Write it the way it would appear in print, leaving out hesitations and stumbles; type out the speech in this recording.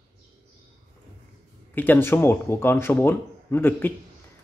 Cái chân số 1 của con số 4 nó được kích.